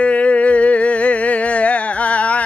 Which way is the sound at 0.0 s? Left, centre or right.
Left.